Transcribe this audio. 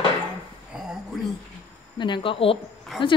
หอม หอมกว่านี้ แม่นหยังก็อบ มันสิ